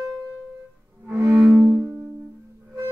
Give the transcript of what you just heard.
(no speech)